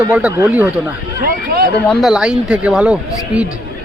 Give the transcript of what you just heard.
বলটা গোলই হতো না, একদম on the line থেকে ভালো স্পিড।